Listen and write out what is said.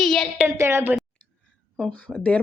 ಎಟ್ ಅಂತ ಹೇಳಕ್ ಬಂದೆ. There.